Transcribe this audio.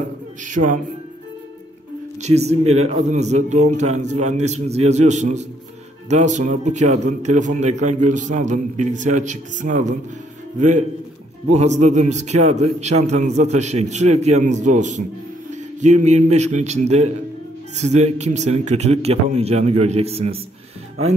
Şu an çizdiğim yere adınızı, doğum tarihinizi ve anne isminizi yazıyorsunuz. Daha sonra bu kağıdın telefonun ekran görüntüsünü alın, bilgisayar çıktısını alın ve bu hazırladığımız kağıdı çantanızda taşıyın. Sürekli yanınızda olsun. 20-25 gün içinde size kimsenin kötülük yapamayacağını göreceksiniz. Aynı